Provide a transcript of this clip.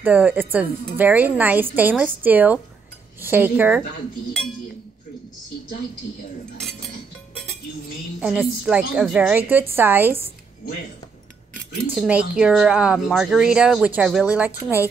It's a very nice stainless steel shaker. And it's like a very good size to make your margarita, which I really like to make.